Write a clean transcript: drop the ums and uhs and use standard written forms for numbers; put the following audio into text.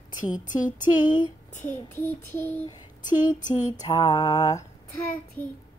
T T T. T T T. T T Ta. T T.